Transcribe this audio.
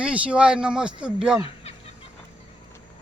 श्री शिवाय नमस्तुभ्यम.